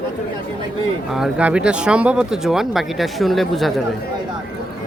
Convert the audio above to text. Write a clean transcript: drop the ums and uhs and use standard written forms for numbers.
আর গাভীটা সম্ভবত জোয়ান, বাকিটা শুনলে বোঝা যাবে।